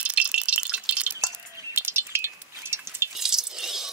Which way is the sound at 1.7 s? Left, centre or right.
Right.